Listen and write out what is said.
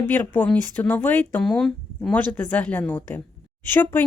Набір повністю новий, тому можете заглянути. Що про